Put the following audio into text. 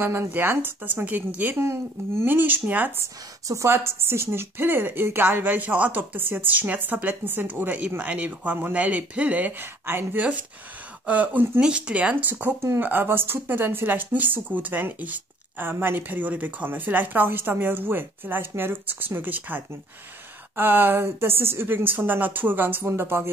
Wenn man lernt, dass man gegen jeden Minischmerz sofort sich eine Pille, egal welcher Art, ob das jetzt Schmerztabletten sind oder eben eine hormonelle Pille, einwirft und nicht lernt zu gucken, was tut mir denn vielleicht nicht so gut, wenn ich meine Periode bekomme. Vielleicht brauche ich da mehr Ruhe, vielleicht mehr Rückzugsmöglichkeiten. Das ist übrigens von der Natur ganz wunderbar.